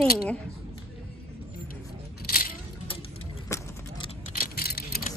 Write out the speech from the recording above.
Thing.